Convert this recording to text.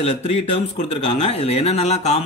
இதில் 3 டேர்ம்ஸ் கொடுத்துருக்காங்க. இதில் என்னென்னலாம் காமன்.